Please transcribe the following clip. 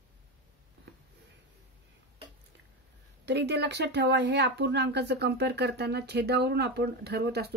तर इथे लक्षात ठेवा, हे अपूर्णांकाचं कम्पेअर करताना छेदावरून आपण ठरवत असतो.